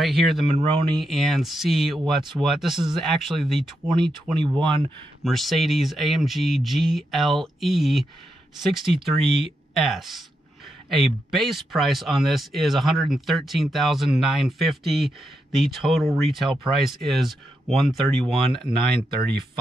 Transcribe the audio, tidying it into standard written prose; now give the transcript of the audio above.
Right here, the Monroney, and see what's what. This is actually the 2021 Mercedes AMG GLE 63S. A base price on this is $113,950. The total retail price is $131,935.